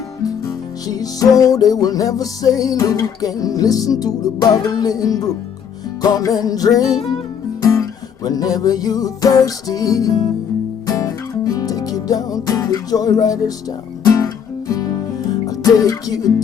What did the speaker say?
She's so they will never say Luke, and listen to the bubbling brook. Come and drink whenever you thirsty. Take you down to the Joyriders town. I'll take you.